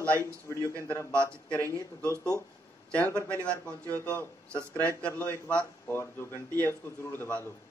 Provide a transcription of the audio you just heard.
Live इस video के अंदर हम बातचीत करेंगे। तो दोस्तों, चैनल पर पहली बार पहुंचे हो तो सब्सक्राइब कर लो एक बार और जो घंटी है उसको जरूर दबा लो।